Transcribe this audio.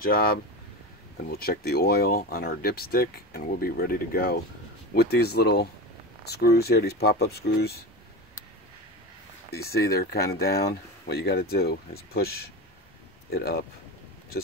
Job. Then we'll check the oil on our dipstick and we'll be ready to go. With these little screws here, these pop-up screws, you see they're kind of down. What you got to do is push it up.